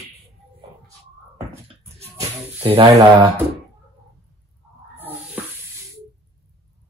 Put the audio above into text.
Thì đây là.